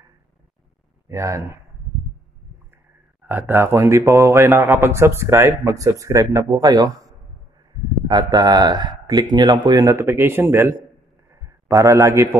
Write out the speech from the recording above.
Yan. At kung hindi pa po kayo nakakapag-subscribe, mag-subscribe na po kayo. At click nyo lang po yung notification bell para lagi po